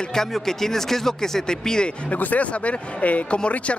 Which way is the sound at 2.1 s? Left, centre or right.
Left.